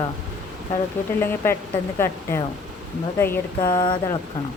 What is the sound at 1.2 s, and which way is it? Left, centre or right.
Speech, centre.